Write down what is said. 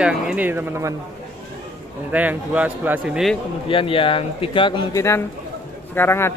Yang ini teman-teman. Ini yang dua sebelah sini, kemudian yang tiga kemungkinan sekarang ada.